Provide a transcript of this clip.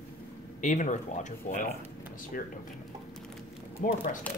Aven Riftwatcher foil. A Spirit token. More Fresco.